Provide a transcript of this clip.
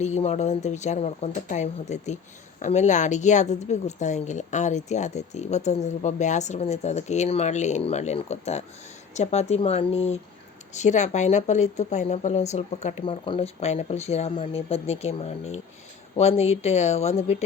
ಅಡುಗೆ ಮಾಡೋದಂತ ವಿಚಾರ ಮಾಡ್ಕೊತ ಟೈಮ್ ಹೋತೈತಿ. ಆಮೇಲೆ ಅಡುಗೆ ಆದದ್ದು ಭೀ ಗುರ್ತಾಗಂಗಿಲ್ಲ, ಆ ರೀತಿ ಆತೈತಿ. ಇವತ್ತೊಂದು ಸ್ವಲ್ಪ ಬೇಸ್ರ ಬಂದೈತೆ, ಅದಕ್ಕೆ ಏನು ಮಾಡಲಿ ಏನು ಮಾಡಲಿ ಅನ್ಕೋತ ಚಪಾತಿ ಮಾಡಿ, ಶಿರಾ ಪೈನಾಪಲ್ ಇತ್ತು, ಪೈನಾಪಲ್ ಒಂದು ಸ್ವಲ್ಪ ಕಟ್ ಮಾಡಿಕೊಂಡು ಪೈನಾಪಲ್ ಶಿರಾ ಮಾಡಿ, ಬದ್ನಿಕಾಯಿ ಮಾಡಿ, ಒಂದು ಇಟ್ಟು ಒಂದು ಬಿಟ್ಟು.